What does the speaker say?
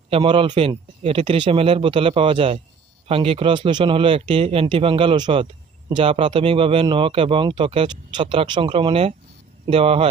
অ্যামোরলফিন। এটি 30 ml এর বোতলে পাওয়া যায়। ফাঙ্গিক্রস লোশন হলো একটি অ্যান্টিফাঙ্গাল ঔষধ, যা প্রাথমিকভাবে নখ এবং ত্বকের ছত্রাক সংক্রমণে দেওয়া হয়।